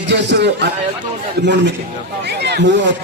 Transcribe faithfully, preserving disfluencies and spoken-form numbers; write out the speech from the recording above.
చేస్తూ అలా వెళ్తూ ఉంటుంది మూడు మూవ్.